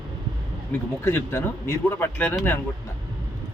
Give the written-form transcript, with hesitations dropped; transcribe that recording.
మీకు ముక్క చెప్తాను, మీరు కూడా పట్టలేరని నేను అనుకుంటున్నాను.